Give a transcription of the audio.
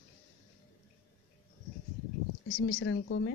इस मिश्रण को मैं।